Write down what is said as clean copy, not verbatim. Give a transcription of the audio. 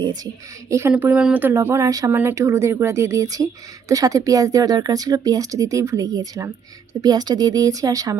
দিয়েছি। এখানে পরিমাণ মতো লবণ আর সামান্য একটু হলুদের গুঁড়া দিয়ে দিয়েছি। তো সাথে পেঁয়াজ দেওয়ার দরকার ছিল, পেঁয়াজটা দিতেই ভুলে গিয়েছিলাম, তো পেঁয়াজটা দিয়ে দিয়েছি আর সামান্য।